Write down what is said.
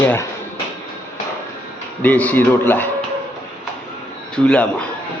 દેશી રોટલા ચૂલામાં.